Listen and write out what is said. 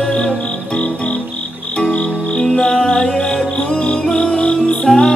나의 꿈은.